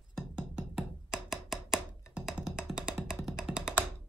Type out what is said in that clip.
(no speech)